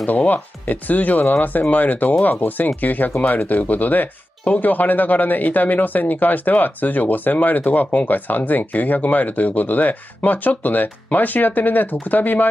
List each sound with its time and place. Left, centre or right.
0.3 s speech: left